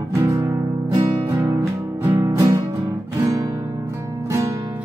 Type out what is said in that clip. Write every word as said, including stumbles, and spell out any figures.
(no speech)